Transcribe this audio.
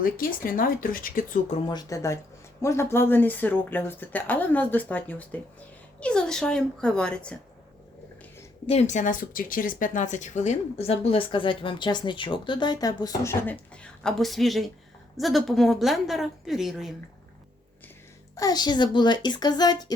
Кислю, навіть трошечки цукру можете дати. Можна плавлений сирок для густоти, але в нас достатньо густий. І залишаємо, хай вариться. Дивимося на супчик через 15 хвилин. Забула сказати вам, часничок додайте або сушений, або свіжий. За допомогою блендера пюріруємо. А ще забула і сказати, і